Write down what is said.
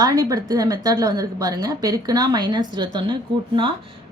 காரணிப்படுத்துகிற மெத்தடில் வந்திருக்கு பாருங்கள். பெருக்குனா -21, கூட்டினா.